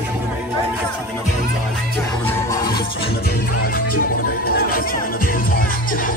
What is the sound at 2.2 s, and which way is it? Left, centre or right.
Music, centre.